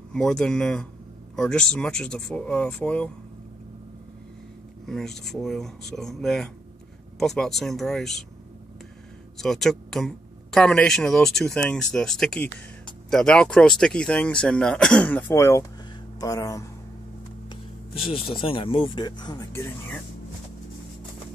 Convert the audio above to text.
More than, or just as much as the foil. There's the foil. So yeah, both about the same price. So it took a combination of those two things, the sticky, the Velcro sticky things, and the foil. But this is the thing, I moved it. Let me get in here.